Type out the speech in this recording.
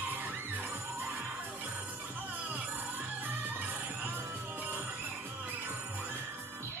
(no speech)